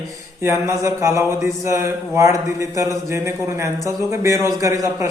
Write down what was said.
यांना जर कालावधीचा वाढ दिली तर जेणेकरून यांचा जो काही बेरोजगारीचा प्रश्न.